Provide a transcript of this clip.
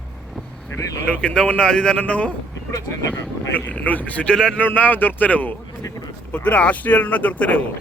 నువ్వు కింద ఉన్నా అది ఇది నువ్వు స్విట్జర్లాండ్లో ఉన్నా దొరుకుతలేవు, పొద్దున ఆస్ట్రేలియాలో ఉన్నా దొరుకుతలేవు.